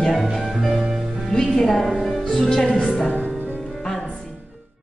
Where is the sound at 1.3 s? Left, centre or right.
Centre.